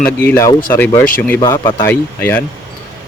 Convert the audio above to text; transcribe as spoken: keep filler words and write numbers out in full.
Nag-ilaw sa reverse, yung iba patay. Ayan.